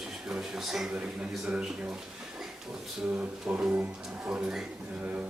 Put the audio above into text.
Śpiewa się Salve Regina niezależnie od pory.